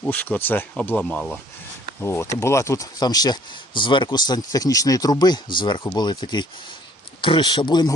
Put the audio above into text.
Ушко це обламало. От. Була тут там ще зверху сантехнічної труби, зверху були такі криша, будемо.